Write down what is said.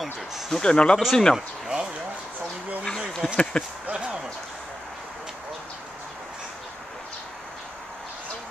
Oké, nou laat het zien dan. Nou ja, dat zal nu wel niet meevallen. Daar gaan we.